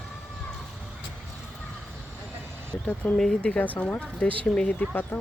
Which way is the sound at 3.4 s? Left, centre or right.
Left.